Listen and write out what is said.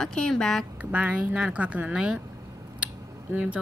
I came back by 9 o'clock in the night. And so